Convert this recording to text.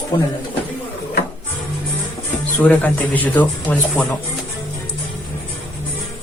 ಸ್ಪೂನಲ್ಲಿ ಸೂರ್ಯಕಾಂತಿ ಬೀಜದ್ದು ಒಂದು ಸ್ಪೂನು.